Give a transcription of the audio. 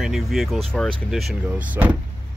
Brand new vehicle as far as condition goes. So.